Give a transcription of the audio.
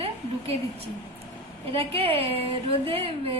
ঢুকিয়ে দিচ্ছি। এটাকে রোদে।